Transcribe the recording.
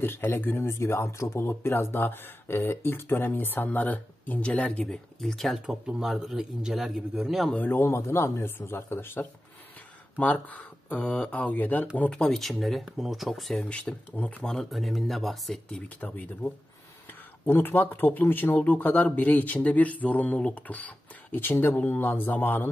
Hele günümüz gibi antropolog biraz daha ilk dönem insanları inceler gibi, ilkel toplumları inceler gibi görünüyor ama öyle olmadığını anlıyorsunuz arkadaşlar. Mark Auge'den Unutma Biçimleri. Bunu çok sevmiştim. Unutmanın öneminde bahsettiği bir kitabıydı bu. Unutmak toplum için olduğu kadar birey içinde bir zorunluluktur. İçinde bulunan zamanın